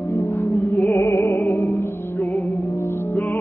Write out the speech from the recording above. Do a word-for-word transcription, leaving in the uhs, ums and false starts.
Ушло все.